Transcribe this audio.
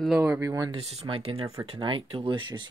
Hello everyone, this is my dinner for tonight. Delicious.